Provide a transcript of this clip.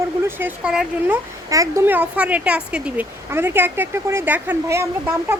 কাপড়গুলো শেষ করার জন্য একদমই অফার রেটে আজকে দিবে। আমাদেরকে একটা একটা করে দেখান ভাই, আমরা দামটা।